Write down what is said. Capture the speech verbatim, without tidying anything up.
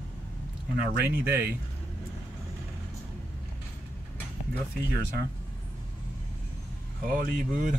On a rainy day. Go figures, huh? Hollywood.